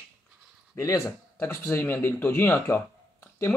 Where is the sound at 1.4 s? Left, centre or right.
Left.